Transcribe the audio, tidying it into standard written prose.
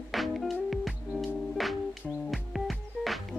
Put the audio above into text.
(no speech)